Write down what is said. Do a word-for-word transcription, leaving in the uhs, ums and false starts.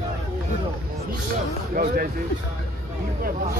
Go, J C.